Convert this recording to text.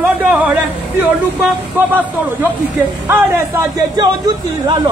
Lọ́dọ̀ rẹ bí Olúgbọ́n bọ́ bá sọ̀rọ̀ yóò kíke àrẹ̀sà jẹjẹ́ ojú ti ìlànà.